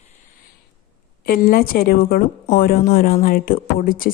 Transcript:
എല്ലാ ചേരുവകളും ഓരോന്നോരോന്നായിട്ട് പൊടിച്ച്.